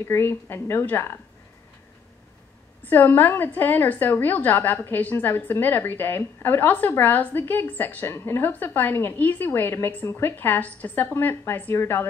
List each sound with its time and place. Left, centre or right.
0.0 s a woman's voice: left
2.8 s a woman's voice: left